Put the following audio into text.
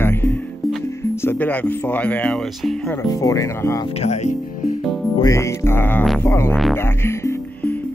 Okay, so a bit over 5 hours, around about 14.5K. We are finally back.